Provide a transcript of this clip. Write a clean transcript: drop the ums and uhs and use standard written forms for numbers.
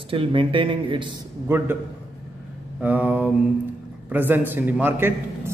Still maintaining its good presence in the market.